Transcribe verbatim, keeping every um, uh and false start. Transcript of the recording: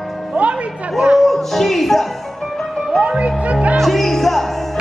Glory to God. Ooh, Jesus. Glory to God. Jesus.